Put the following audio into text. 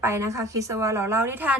ไปนะคะ คิดซะว่าเราเล่านิทาน